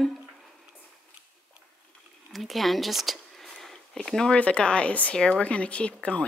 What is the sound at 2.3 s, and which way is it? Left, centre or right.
Speech, centre.